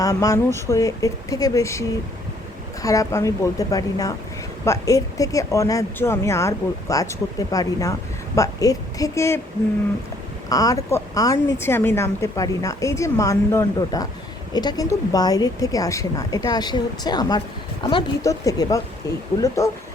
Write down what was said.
মানুষ হয়ে এর থেকে বেশি খারাপ আমি বলতে পারি না, বা এর থেকে অন্যায্য আমি আর কাজ করতে পারি না, বা এর থেকে আর নিচে আমি নামতে পারি না। এই যে মানদণ্ডটা, এটা কিন্তু বাইরের থেকে আসে না, এটা আসে হচ্ছে আমার আমার ভিতর থেকে। বা এইগুলো তো।